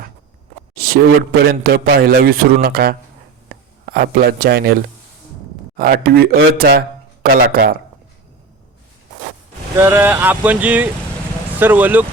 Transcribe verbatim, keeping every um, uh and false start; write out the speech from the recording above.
शेवटपर्यंत पाहायला विसरू नका आपला चॅनेल आठवी अ चा कलाकार. तर आपण जी सर्व लोक.